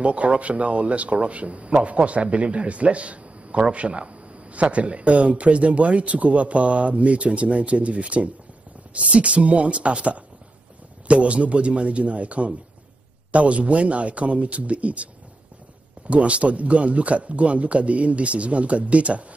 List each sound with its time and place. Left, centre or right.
0.0 s speech: right
16.1 s speech: right